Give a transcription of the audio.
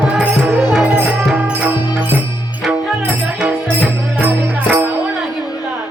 विठ्ठल जळी स्थळी भरला, रिता ठाव नाही उरला.